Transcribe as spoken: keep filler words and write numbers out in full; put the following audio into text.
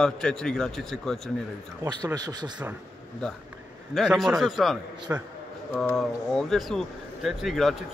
Četiri igračice koje treniraju tamo. Ostale su sa strane. Da. Ne, nisu sa Samo radite. strane. Sve. A, ovde su četiri igračice.